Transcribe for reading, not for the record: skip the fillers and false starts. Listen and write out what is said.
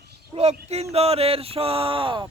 লক্ষিন্দরের সব।